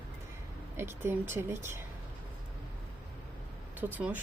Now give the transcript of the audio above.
Ektiğim çelik tutmuş.